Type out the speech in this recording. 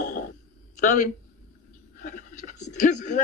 Grab him. Just grab.